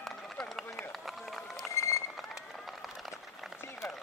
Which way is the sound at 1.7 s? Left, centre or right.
Left.